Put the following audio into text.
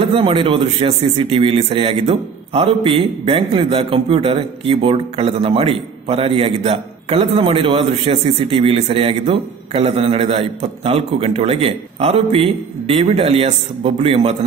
ಕಳ್ಳತನ ಮಾಡಿರುವ ದೃಶ್ಯ ಸಿಸಿಟಿವಿಯಲ್ಲಿ ಸೆರೆಯಾಗಿದ್ದು, ಆರೋಪಿ ಬ್ಯಾಂಕ್ನಲ್ಲಿದ್ದ ಕಂಪ್ಯೂಟರ್ ಕೀಬೋರ್ಡ್ ಕಳ್ಳತನ ಮಾಡಿ ಪರಾರಿಯಾಗಿದ್ದ. ಕಳ್ಳತನ ಮಾಡಿರುವ ದೃಶ್ಯ ಸಿಸಿಟಿವಿಯಲ್ಲಿ ಸೆರೆಯಾಗಿದ್ದು, ಕಳ್ಳತನ ನಡೆದ 24 ಗಂಟೆಯೊಳಗೆ ಆರೋಪಿ ಡೇವಿಡ್ ಅಲಿಯಾಸ್ ಬಬ್ಲು ಎಂಬಾತನ.